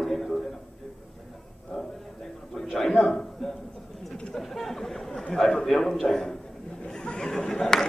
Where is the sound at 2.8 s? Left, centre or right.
Centre.